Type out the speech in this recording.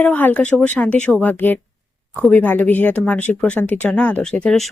এছাড়াও হালকা সবুজ শান্তি সৌভাগ্যের খুবই ভালো, বিশেষত মানসিক প্রশান্তির জন্য আদর্শ। এছাড়া।